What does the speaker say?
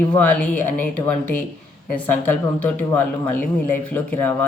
ఇవ్వాలి అనేటువంటి సంకల్పంతో వాళ్ళు మళ్ళీ మీ లైఫ్లోకి రావాలి.